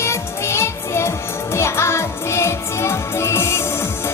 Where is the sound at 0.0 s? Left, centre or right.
Left.